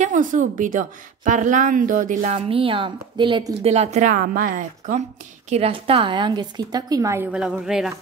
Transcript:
Iniziamo subito parlando della trama, ecco, che in realtà è anche scritta qui, ma io ve la vorrei raccontare.